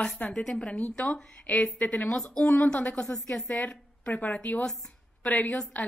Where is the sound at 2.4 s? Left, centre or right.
Left.